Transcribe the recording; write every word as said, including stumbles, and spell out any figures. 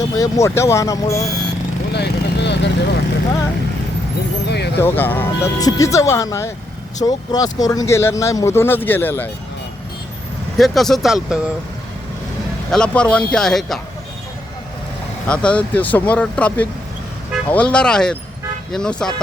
म्हणजे मोठ्या वाहनामुळं. हा. तेव्हा का आता चुकीचं वाहन आहे, चौक क्रॉस करून गेलेलं नाही, मधूनच गेलेलं आहे. हे कसं चालतं? याला परवानगी आहे का? आता ते समोर ट्रॅफिक हवालदार आहेत, हे नुसतं आता.